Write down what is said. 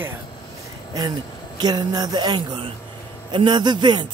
And get another angle, another vent.